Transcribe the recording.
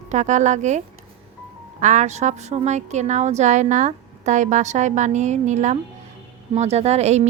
টাকা লাগে, আর সব সময় কেনাও যায় না, তাই বাসায় বানিয়ে নিলাম মজাদার এই।